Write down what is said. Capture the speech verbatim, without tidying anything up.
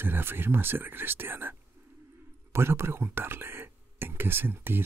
Afirma ser cristiana. ¿Puedo preguntarle en qué sentido?